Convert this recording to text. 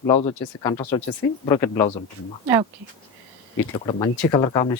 Blouse వచ్చేసి contrast వచ్చేసి brocade blouse ఉంటుంది. వీటిలో కూడా మంచి కలర్ కాంబినేషన్.